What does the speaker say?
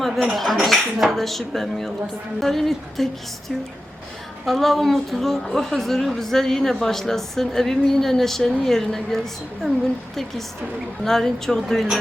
Ama ben hiç kimsede şüphem yoktur. Narin'i tek istiyorum. Allah o mutluluk, o huzuru bize yine başlasın. Evim yine neşenin yerine gelsin. Ben bunu tek istiyorum. Narin çok düğünler.